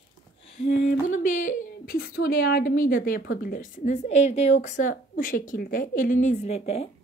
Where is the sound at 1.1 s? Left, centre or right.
Left.